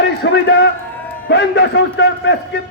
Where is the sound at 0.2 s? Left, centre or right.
Left.